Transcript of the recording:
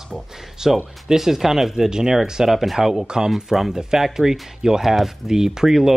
So this is kind of the generic setup and how it will come from the factory. You'll have the preload.